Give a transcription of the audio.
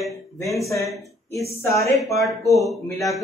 Veins है, इस सारे पार्ट को मिलाकर।